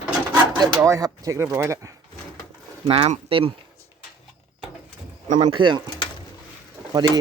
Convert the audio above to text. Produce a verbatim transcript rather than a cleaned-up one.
เรียบร้อยครับ เช็คเรียบร้อยแล้ว น้ำเต็ม น้ำมันเครื่อง พอดี